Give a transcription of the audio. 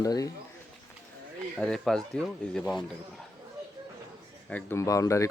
Boundary, আর এই পাশ দিয়েও এই যে বাউন্ডারি করা, একদম বাউন্ডারি।